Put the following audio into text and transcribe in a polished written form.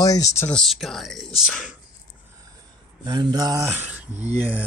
Eyes to the skies. And yeah.